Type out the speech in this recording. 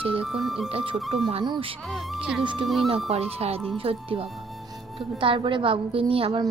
দেখুন এটা ছোট্ট মানুষ কি দুষ্টুমি না করে সারাদিন, সত্যি বাবা। তো তারপরে বাবুকে নিয়ে আবার।